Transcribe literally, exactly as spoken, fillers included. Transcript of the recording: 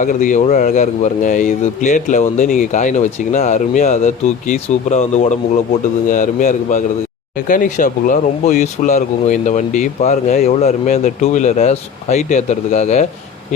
பார்க்குறதுக்கு எவ்வளோ அழகாக இருக்குது பாருங்கள். இது பிளேட்டில் வந்து நீங்கள் காயினை வச்சிங்கன்னா அருமையாக அதை தூக்கி சூப்பராக வந்து உடம்புக்குள்ளே போட்டுதுங்க. அருமையாக இருக்குது பார்க்குறதுக்கு. மெக்கானிக் ஷாப்புக்கெலாம் ரொம்ப யூஸ்ஃபுல்லாக இருக்குங்க இந்த வண்டி. பாருங்கள், எவ்வளோ அருமையாக இந்த டூ வீலரை ஹைட் ஏற்றுறதுக்காக.